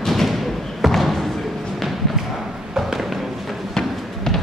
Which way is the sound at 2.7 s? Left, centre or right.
Centre.